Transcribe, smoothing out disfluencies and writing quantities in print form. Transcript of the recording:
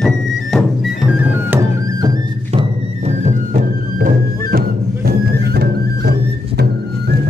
(no speech)